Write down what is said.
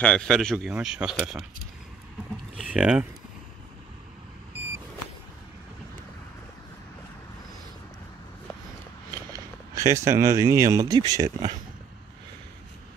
Ga even verder zoeken, jongens. Wacht even. Zo. Geeft aan dat hij niet helemaal diep zit, maar.